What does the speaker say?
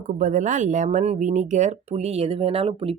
பதிலாக lemon, vinegar, புளி எது வேணாலும் புளி.